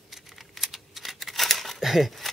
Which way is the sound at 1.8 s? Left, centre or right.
Centre.